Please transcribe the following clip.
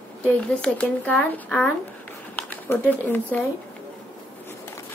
Take the second card and put it inside.